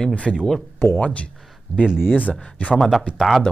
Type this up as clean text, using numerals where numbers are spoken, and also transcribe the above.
Membro inferior? Pode. Beleza. De forma adaptada.